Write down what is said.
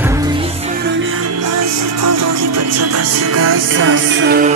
위해서라면 난 슬퍼도 기쁜 척할 수가 있었어.